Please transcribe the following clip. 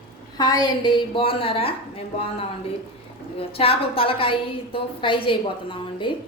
Hi అండి, బాగున్నారా? మేము బాగున్నామండి. చేపల తలకాయతో ఫ్రై చేయబోతున్నామండి.